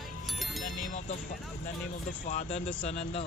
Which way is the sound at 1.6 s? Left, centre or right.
Left.